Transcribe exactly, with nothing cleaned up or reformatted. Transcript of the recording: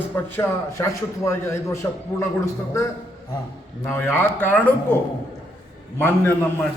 ಪಕ್ಷ ಶಾಶ್ವತವಾಗಿ ಐದು ವರ್ಷ ಪೂರ್ಣಗೊಳಿಸ್ತದೆ. ನಾವು ಯಾವ ಕಾರಣಕ್ಕೂ ಮಾನ್ಯ ನಮ್ಮ.